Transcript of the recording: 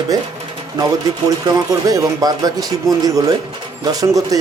নবদ্বীপ পরিক্রমা করবে এবং বাদবাকি শিব মন্দিরগুলোয় দর্শন করতে।